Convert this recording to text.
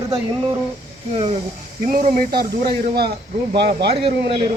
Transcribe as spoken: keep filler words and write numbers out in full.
ಇನ್ನೂರು ಇನ್ನೂರು ಮೀಟರ್ ದೂರ ಇರುವ ರೂಮ್ ಬಾಡಿಗೆ ರೂಮಿನಲ್ಲಿರುವ.